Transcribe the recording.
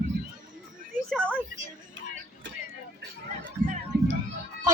İnşallah.